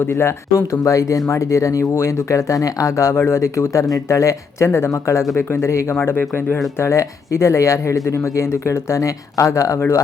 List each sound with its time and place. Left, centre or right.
0.0 s speech: left
3.2 s speech: left
5.4 s speech: left
6.0 s speech: left
6.7 s speech: left